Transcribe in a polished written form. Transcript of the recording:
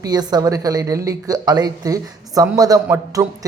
IPS அவர்களை டெல்லிக்கு அழைத்து சம்மதம் மற்றும்.